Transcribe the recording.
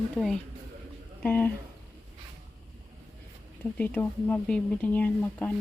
Ito eh. Kaya, ito dito ako mabibili niyan. Magkano?